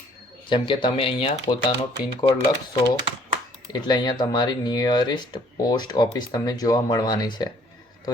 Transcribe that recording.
જેમ કે તમે અહીંયા પોતાનો પિનકોડ લખશો એટલે અહીંયા તમારી nearest post office તમને જોવા મળવાની છે. તો